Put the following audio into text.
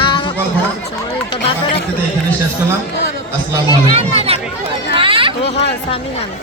কিছু বলবো না। আমার বক্তৃতা এখানে শেষ করলাম। আসসালামু আলাইকুম। ও হ্যাঁ, সামি খান।